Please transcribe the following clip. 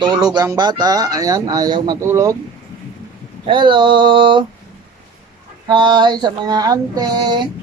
Tulog ang bata. Ayan, ayaw matulog. Hello! Hi sa mga ante.